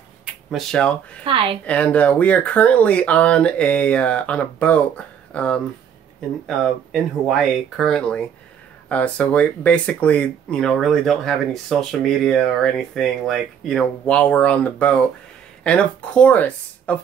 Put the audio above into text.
Michelle. Hi. And we are currently on a boat in Hawaii currently. So we basically, you know, really don't have any social media or anything like, you know, while we're on the boat. And of course,